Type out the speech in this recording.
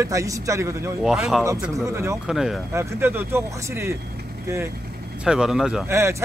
다 20짜리거든요. 와, 다른 것보다 엄청 크거든요. 크네. 예, 근데도 조금 확실히 이게 차이 바로 나죠. 예.